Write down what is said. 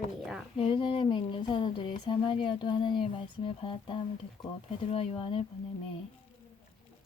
예루살렘에 있는 사도들이 사마리아도 하나님의 말씀을 받았다 함을 듣고 베드로와 요한을 보내매.